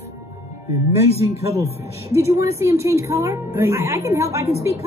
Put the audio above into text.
The amazing cuttlefish. Did you want to see him change color? I can help. I can speak.